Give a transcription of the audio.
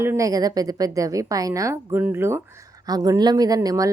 ఉన్నాయి కదా పెద్ద పెద్దవి పైన గుండ్లు, ఆ గుండ్ల మీద నెమళ్ళు.